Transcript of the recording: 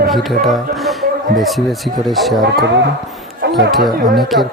ভিডিওটা বেশি বেশি করে শেয়ার করুন, যাতে অনেকের।